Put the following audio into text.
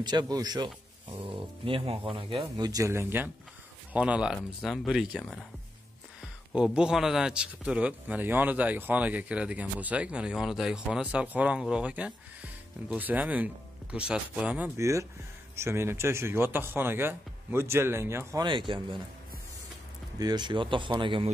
Bu o'sha mehmonxonaga mo'ljallangan xonalarimizdan biri ekan mana. Xo'p, bu xonadan chiqib turib, mana yonidagi xonaga kiradigan bo'lsak, mana yonidagi xona sal qorong'iroq ekan. Bo'lsa ham men ko'rsatib qo'yaman. Bu yer o'sha menimcha o'sha yotoqxonaga mo'ljallangan xona ekan mana. Bu yer shu yotoqxonaga.